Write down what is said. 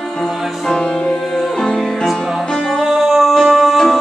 My fears, but